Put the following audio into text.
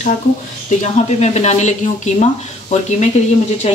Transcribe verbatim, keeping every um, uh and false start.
ठाक हूँ। तो यहाँ पे मैं बनाने लगी हूँ कीमा, और कीमे के लिए मुझे चाहिए।